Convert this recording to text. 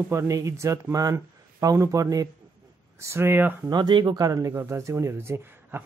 पर्ने इज्जत मान, पाउनुपर्ने श्रेय नदिएको कारणले गर्दा चाहिँ उनीहरू चाहिँ।